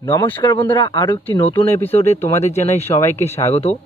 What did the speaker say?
নমস্কার বন্ধুরা, আরও একটি নতুন এপিসোডে তোমাদের জানাই সবাইকে স্বাগত।